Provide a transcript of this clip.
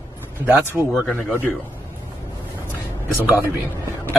That's what we're gonna go do. Get some Coffee Bean.